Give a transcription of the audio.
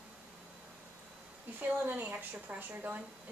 You feeling any extra pressure going